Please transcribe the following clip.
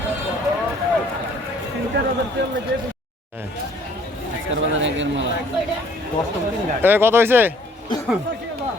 আজকের বাজারে একের মালা। এ কত হয়েছে?